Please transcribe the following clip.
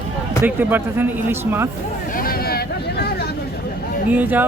দেখতে পাচ্ছেন ইলিশ মাছ নিয়ে যাওয়া।